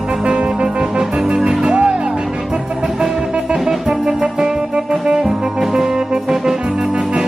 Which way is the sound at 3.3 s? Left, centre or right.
Right.